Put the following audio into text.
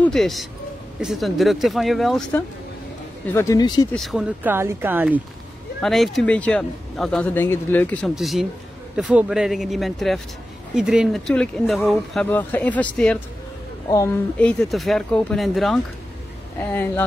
Goed is, is het een drukte van je welste. Dus wat u nu ziet is gewoon het Kali Kali. Maar dan heeft u een beetje, althans ik denk dat het leuk is om te zien, de voorbereidingen die men treft. Iedereen natuurlijk in de hoop hebben geïnvesteerd om eten te verkopen en drank. En